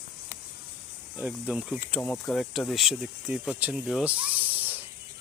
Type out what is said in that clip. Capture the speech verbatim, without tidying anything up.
একদম খুব চমৎকার একটা দৃশ্য দেখতেই পাচ্ছেন ভিউয়ার্স।